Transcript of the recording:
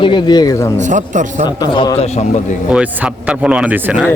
দিয়ে গেছে। সাত্তার সাংবাদিক। ওই সাত্তার ফলোয়ানা দিচ্ছে না?